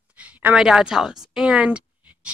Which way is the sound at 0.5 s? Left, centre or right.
Centre.